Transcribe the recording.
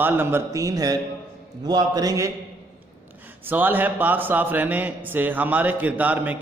Number 3 है वो आप करेंगे। सवाल है, पाक साफ रहने से हमारे किरदार में।